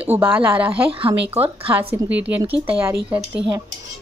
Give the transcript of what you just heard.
उबाल आ रहा है, हम एक और ख़ास इंग्रेडिएंट की तैयारी करते हैं।